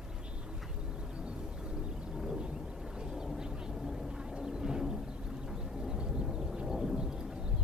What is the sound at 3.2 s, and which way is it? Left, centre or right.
Vehicle, centre.